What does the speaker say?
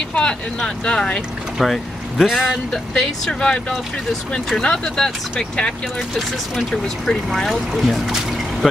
Hot and not die. Right. And they survived all through this winter. Not that that's spectacular, because this winter was pretty mild. Yeah.